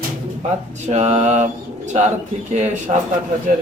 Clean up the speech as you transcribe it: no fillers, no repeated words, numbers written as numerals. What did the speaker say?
বাচ্চা 4 থেকে 7-8 হাজার।